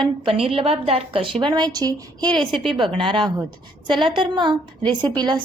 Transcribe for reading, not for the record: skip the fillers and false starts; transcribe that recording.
पनीर लबाबदार कशी बनवायची ही रेसिपी बघणार आहोत. चला तर मग रेसिपीला.